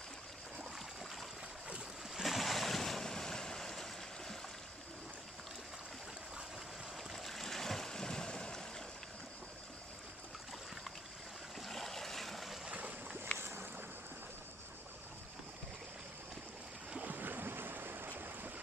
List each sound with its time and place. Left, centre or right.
2.2 s waves: centre
7.0 s stream: centre
11.6 s a sound: centre
13.3 s boat: left
17.0 s waves: right